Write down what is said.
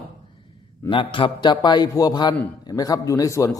นะครับ จะไปพัวพันเห็นไหมครับอยู่ในส่วน